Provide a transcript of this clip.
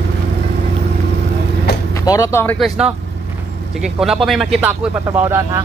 Moro to ang request, no? Sige, kung na pa may makita ako, ipatrabaho daan ha.